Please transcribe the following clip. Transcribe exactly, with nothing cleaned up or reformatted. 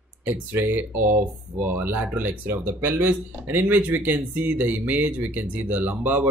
X-ray of uh, lateral X-ray of the pelvis, and in which we can see the image, we can see the lumbar.